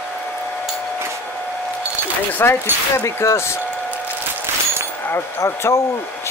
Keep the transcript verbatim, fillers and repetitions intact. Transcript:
I decided to do that because our, our tow.